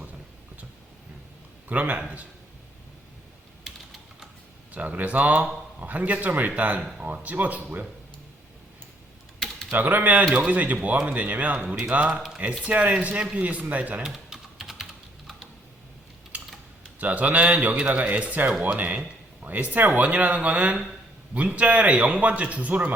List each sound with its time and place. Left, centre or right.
1.7 s speech: right
4.7 s speech: right
9.7 s speech: right
14.0 s typing: centre
17.0 s speech: right